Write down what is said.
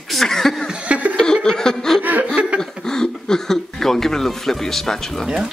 Go on, give it a little flip with your spatula. Yeah?